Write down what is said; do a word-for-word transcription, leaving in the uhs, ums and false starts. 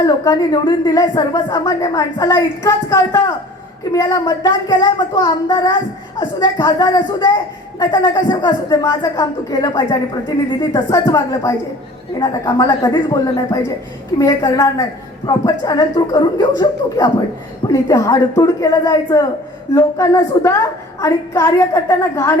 लोकांनी निवडून दिलंय. सर्वसामान्य माणसाला इतकंच कळतं की मी याला मतदान केलंय, मग तो आमदार असू दे, खासदार असू दे, नाही तर नगरसेवक असू दे, माझं काम तू केलं पाहिजे आणि प्रतिनिधींनी तसंच वागलं पाहिजे. येणाऱ्या कामाला कधीच बोललं नाही पाहिजे की मी हे करणार नाही. Proper channel through करून घेऊ शकतो की आपण, पण इथे हाडतूड केलं जायचं लोकांना सुद्धा आणि कार्यकर्त्यांना घाण.